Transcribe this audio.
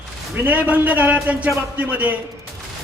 विनयभंग झाला त्यांच्या बाबतीमध्ये.